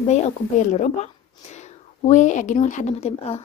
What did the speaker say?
كوباية أو كوباية الا ربع، واعجنوها لحد ما تبقى.